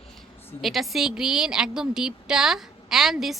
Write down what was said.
এটা sea green, একদম ডিপটা, and this.